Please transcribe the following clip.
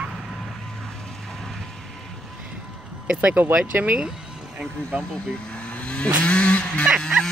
It's like a what, Jimmy? Angry bumblebee.